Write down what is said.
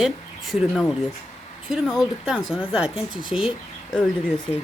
Çürüme oluyor. Çürüme olduktan sonra zaten çiçeği öldürüyor sevgili.